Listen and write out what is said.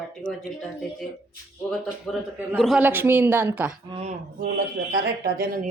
ಹೊಟ್ಟಿಗೂ adjust ಆಗ್ತೈತಿ, ಹೋಗೋತಕ್ಕ ಬರೋತಕ್ಕೆಲ್ಲ. ಗೃಹಲಕ್ಷ್ಮಿಯಿಂದ ಅನ್ಕ. ಹ್ಞೂ, Gruhalakshmi correct ಅದೇನೋ.